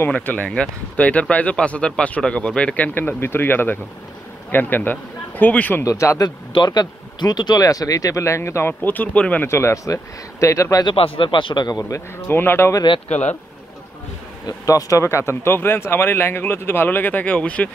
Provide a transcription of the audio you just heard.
Common একটা লেহেঙ্গা। তো এটার প্রাইসও 5500 টাকা পড়বে। এটা can can ভিতরে ইয়াটা দেখো, ক্যানটা খুবই সুন্দর। যাদের দরকার দ্রুত চলে আসেন, এই টাইপের লেহেঙ্গা কিন্তু আমার প্রচুর পরিমাণে চলে আসছে। তো এটার প্রাইসও 5500 টাকা পড়বে। তো ওনাটা হবে রেড কালার, টপসটা হবে কাতান। তো ফ্রেন্ডস, আমার এই লেহেঙ্গাগুলো যদি ভালো লেগে থাকে অবশ্যই।